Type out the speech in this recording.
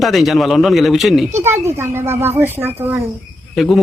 দেইন জান বা লন্ডন গেলে, বুঝছইন নি? কিতা দিতাম রে বাবা, কইস না তোমার। এগু।